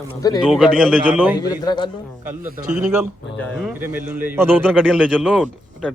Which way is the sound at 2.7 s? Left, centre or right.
Centre.